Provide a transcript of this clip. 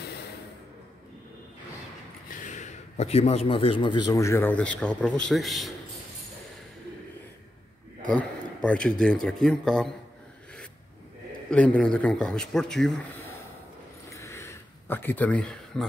Aqui mais uma vez uma visão geral desse carro para vocês. Tá? Parte de dentro aqui, o carro. Lembrando que é um carro esportivo. Aqui também na